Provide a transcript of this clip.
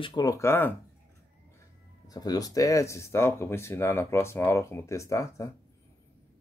Colocar, você vai fazer os testes e tal, que eu vou ensinar na próxima aula como testar, tá?